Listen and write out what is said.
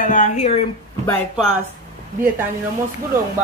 I hear him bike pass. Daytime, you know, must go down back.